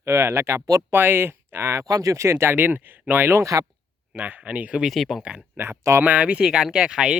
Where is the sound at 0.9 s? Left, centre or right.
Right.